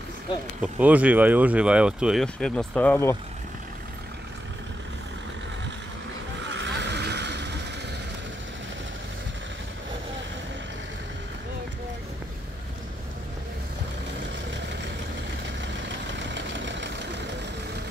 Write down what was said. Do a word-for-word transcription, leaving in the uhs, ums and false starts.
Uživaj, uživaj, evo tu je još jedno stablo.